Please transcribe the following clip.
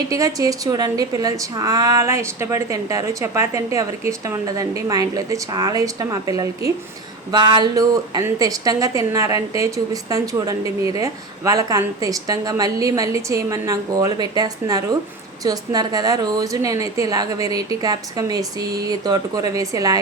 వెరైటీగా చేసి చూడండి, పిల్లలు చాలా ఇష్టపడి తింటారు. చపాతీ అంటే ఎవరికి ఇష్టం ఉండదండి. మా ఇంట్లో అయితే చాలా ఇష్టం మా పిల్లలకి. వాళ్ళు ఎంత ఇష్టంగా తిన్నారంటే చూపిస్తాను చూడండి మీరే. వాళ్ళకి అంత ఇష్టంగా మళ్ళీ మళ్ళీ చేయమని నాకు గోల పెట్టేస్తున్నారు. చూస్తున్నారు కదా, రోజు నేనైతే ఇలాగ వెరైటీ క్యాప్సికమ్ వేసి తోటకూర వేసి ఇలా.